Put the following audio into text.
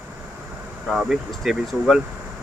Grabe, Steven Seagal.